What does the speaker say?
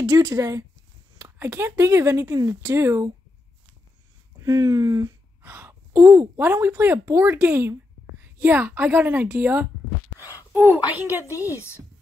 Do today? I can't think of anything to do. Ooh, why don't we play a board game? Yeah, I got an idea. Ooh, I can get these.